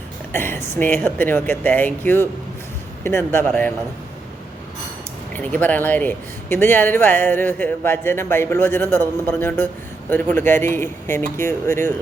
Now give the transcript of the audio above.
സ്നേഹത്തിനുമൊക്കെ thank you. പിന്നെ എന്താ പറയാനുള്ളത്? എനിക്ക് പറയാനുള്ള കാര്യമേ, ഇന്ന് ഞാനൊരു വചനം, ബൈബിൾ വചനം തുറന്നെന്ന് പറഞ്ഞുകൊണ്ട് ഒരു പുള്ളിക്കാരി എനിക്ക് ഒരു